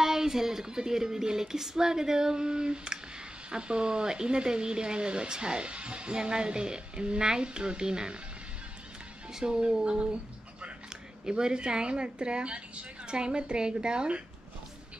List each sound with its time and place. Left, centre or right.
0.0 s music: centre
3.4 s speech: right
9.3 s speech: centre
11.2 s speech: centre